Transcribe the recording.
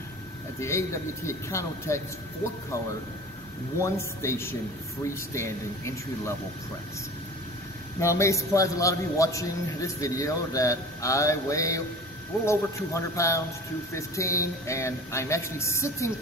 At the AWT Econotex 4-color, one-station, freestanding entry-level press. Now, it may surprise a lot of you watching this video that I weigh a little over 200 pounds, 215, and I'm actually sitting